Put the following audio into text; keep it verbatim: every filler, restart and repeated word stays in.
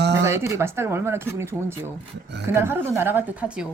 내가 애들이 맛있다 그러면 얼마나 기분이 좋은지요. 그날 하루도 날아갈 듯 하지요.